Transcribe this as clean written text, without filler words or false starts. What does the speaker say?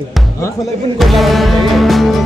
खोलाई पनि।